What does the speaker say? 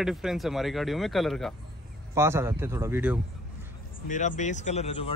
Difference है हमारी गाड़ियों में कलर का। पास आ जाते थोड़ा वीडियो। मेरा बेस कलर है जो।